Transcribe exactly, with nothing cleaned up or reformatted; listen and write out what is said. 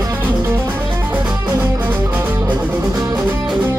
(no speech)